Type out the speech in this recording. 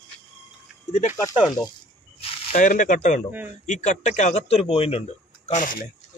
ഇതിന്റെ കട്ട കണ്ടോ? ടയറിന്റെ കട്ട കണ്ടോ? ഈ കട്ടയ്ക്കകത്തൊരു പോയിന്റ് ഉണ്ട്, കാണത്തില്ലേ?